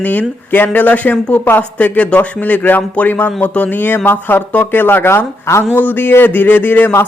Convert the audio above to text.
নিন। Candela shampoo 5 থেকে 10 milligram পরিমাণ মতো নিয়ে মাথার ত্বকে লাগান। আঙুল দিয়ে ধীরে ধীরে।